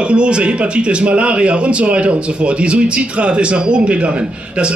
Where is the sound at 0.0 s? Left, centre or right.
Right.